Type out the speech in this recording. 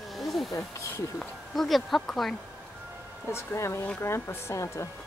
Isn't that cute? Look at popcorn. That's Grammy and Grandpa Santa.